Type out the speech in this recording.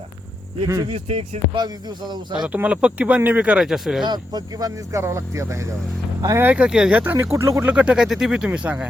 120 ते 122 दिवसाचा ऊस आहे. आता तुम्हाला पक्की बांधणी बी करायची असेल ह्याची. हा, पक्की बांधणीच करावं लागते आता ह्याच्यावर. आणि ऐका की ह्यात आणि कुठलं कुठलं घटक आहे ते बी तुम्ही सांगा.